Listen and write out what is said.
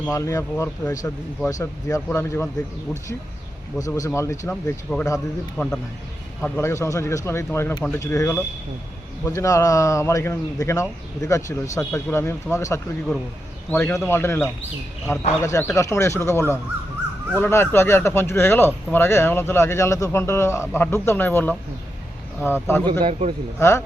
মাল নেওয়ার পর পয়সা পয়সা দেওয়ার পর আমি যখন উঠছি, বসে বসে মাল নিচ্ছিলাম, দেখছি পকেটে হাত দিয়ে দিয়ে ফোনটা নাই। হাটওয়ালাকে সঙ্গে সঙ্গে জিজ্ঞেস করলাম, এই তোমার এখানে ফোনটা চুরি হয়ে গেলো? বলছি না, আমার এখানে দেখে নাও, অধিকার ছিল সার্চ ফার্চ করে। আমি তোমাকে সার্চ করে কী করবো, তোমার এখানে তো মালটা নিলাম, আর তোমার কাছে একটা কাস্টমার এসেছিলো, ওকে বললাম। বললো না, একটু আগে একটা ফোন চুরি হয়ে গেলো তোমার আগে। আমি বললাম তাহলে আগে জানলে তো ফোনটা হাট ঢুকতাম না, আমি বললাম। তা করতে দায়ের করেছিল? হ্যাঁ।